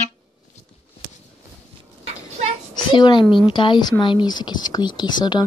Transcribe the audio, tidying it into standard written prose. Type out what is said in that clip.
See what I mean, guys? My music is squeaky, so don't.